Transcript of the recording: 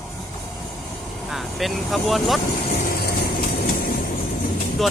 เป็นขบวนรถ ด่วน